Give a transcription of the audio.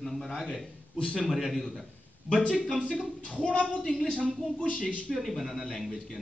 Number आ गए, उससे मर्यादित होता है। बच्चे कम से कम थोड़ा बहुत इंग्लिश, हमको उनको शेक्सपियर नहीं बनाना लैंग्वेज के।